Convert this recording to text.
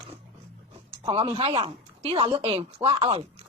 ของเรามี5อย่างที่เราเลือกเองว่าอร่อย